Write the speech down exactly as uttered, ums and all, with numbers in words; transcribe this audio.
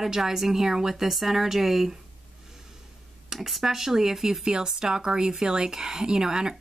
Strategizing here with this energy, especially if you feel stuck or you feel like, you know,